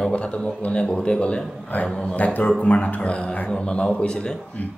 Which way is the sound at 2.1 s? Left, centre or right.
Left.